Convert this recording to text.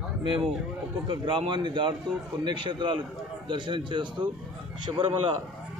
మేము ఒక్కొక్క గ్రామాన్ని దాటుతూ పుణ్యక్షేత్రాలు దర్శనం చేస్తూ శబరిమల.